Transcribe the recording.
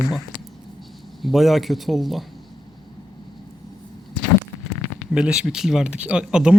Bayağı kötü oldu. Beleş bir kill verdik. Adamın